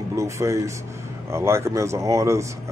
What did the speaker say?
Blueface. I like him as an artist.